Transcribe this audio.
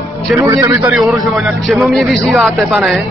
Nebudete mi tady ohrožovat nějaký Čemu mě vyzýváte, pane?